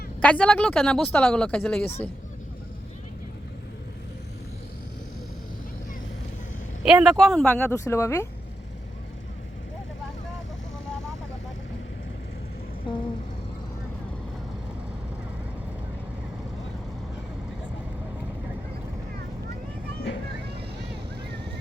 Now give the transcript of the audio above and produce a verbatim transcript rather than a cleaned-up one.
কাজে লাগলো কেন? বস্তা লাগলো, কাজে লেগেছে। এখানটা কখন ভাঙ্গা ধরছিল ভাবি?